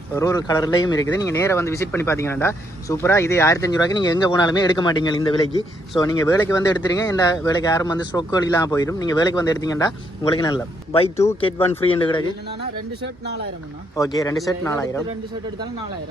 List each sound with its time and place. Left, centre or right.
0.1 s speech: centre
13.0 s speech: right
13.9 s speech: centre
14.3 s speech: centre